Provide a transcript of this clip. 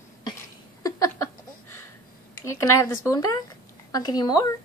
Can I have the spoon back? I'll give you more.